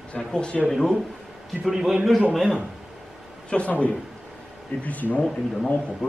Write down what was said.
C'est un coursier à vélo qui peut livrer le jour même sur Saint-Brieuc. Et puis sinon, évidemment, on propose